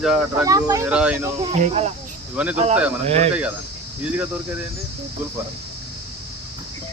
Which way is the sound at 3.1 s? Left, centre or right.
Right.